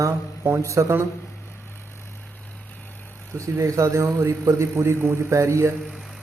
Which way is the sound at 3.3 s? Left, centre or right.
Right.